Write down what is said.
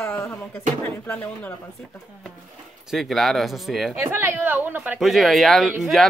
Jamón, que siempre le inflame a uno la pancita. Sí, claro, eso sí es. Eso le ayuda a uno para que Pues ya.